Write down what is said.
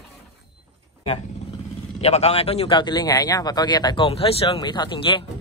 Dạ bà con ai có nhu cầu thì liên hệ nha. Và coi ghe tại Cồn Thới Sơn, Mỹ Tho, Tiền Giang.